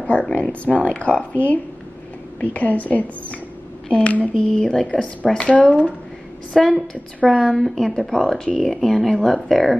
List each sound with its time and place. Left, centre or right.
0.0 s speech: left
5.2 s speech: centre
5.7 s speech: right
6.5 s speech: centre